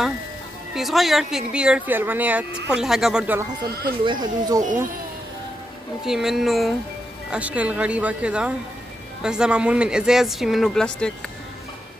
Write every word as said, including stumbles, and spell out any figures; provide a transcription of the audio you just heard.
في صغير، في كبير، في الوانات، كل حاجة برضو على حسب كل واحد وذوقه. في منه اشكال غريبة كده، بس ده معمول من ازاز، في منه بلاستيك.